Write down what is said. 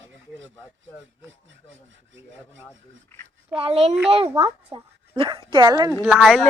Calendar বাচ্চা। Calendar.